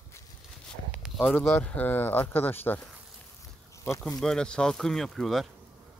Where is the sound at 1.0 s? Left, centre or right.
Centre.